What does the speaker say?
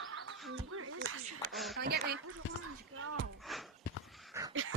Where is he? Come and get me. Where'd the orange go?